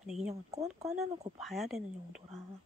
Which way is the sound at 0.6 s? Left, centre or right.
Centre.